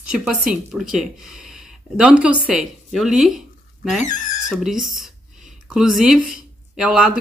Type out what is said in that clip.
Tipo assim, por quê? De onde que eu sei? Eu li, né, sobre isso. Inclusive, é o lado.